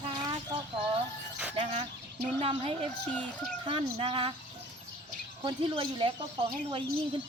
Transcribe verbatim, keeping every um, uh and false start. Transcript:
ค่ะก็ขอนะคะหนุนนำให้ FC ทุกท่านนะคะ คนที่รวยอยู่แล้วก็ขอให้รวยยิ่งขึ้น.